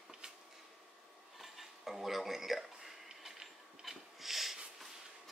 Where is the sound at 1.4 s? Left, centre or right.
Centre.